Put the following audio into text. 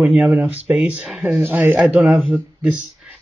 When you have enough space. I don't have this.